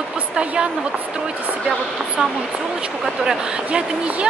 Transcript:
Постоянно вот строить из себя вот ту самую телочку, которая я это не ем.